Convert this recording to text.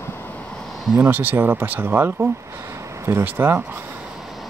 Yo no sé si habrá pasado algo, pero está.